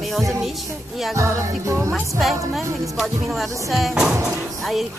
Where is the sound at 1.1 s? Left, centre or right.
Right.